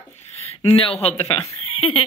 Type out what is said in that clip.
No, hold the phone.